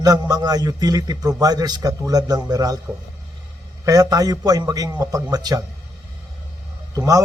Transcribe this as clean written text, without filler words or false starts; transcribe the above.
Ng mga utility providers katulad ng Meralco. Kaya tayo po ay maging mapagmatsyag. Tumawag.